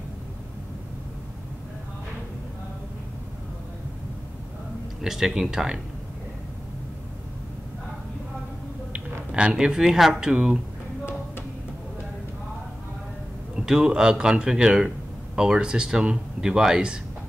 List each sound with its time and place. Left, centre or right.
5.0 s speech: centre
8.9 s speech: centre
13.6 s speech: centre